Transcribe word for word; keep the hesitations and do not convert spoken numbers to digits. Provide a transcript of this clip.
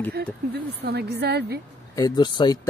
Gitti. Değil mi? Sana güzel bir Edward Said.